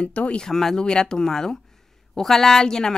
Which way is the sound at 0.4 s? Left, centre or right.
Centre.